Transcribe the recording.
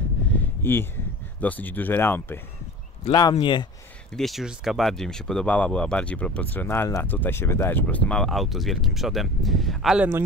I dosyć duże lampy. Dla mnie 206 bardziej mi się podobała, była bardziej proporcjonalna. Tutaj się wydaje, że po prostu małe auto z wielkim przodem, ale no.